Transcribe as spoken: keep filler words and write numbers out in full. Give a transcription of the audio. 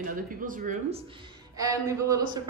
In other people's rooms and leave a little surprise.